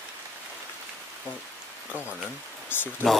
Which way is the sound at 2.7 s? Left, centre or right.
Left.